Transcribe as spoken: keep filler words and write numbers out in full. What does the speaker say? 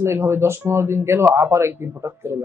এইভাবে দশ পনেরো দিন গেল, আবার একদিন হঠাৎ করে।